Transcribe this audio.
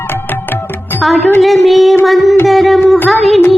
అటుల మేమందరము హరిని.